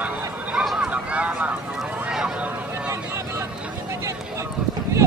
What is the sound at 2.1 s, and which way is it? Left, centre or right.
Boat, centre.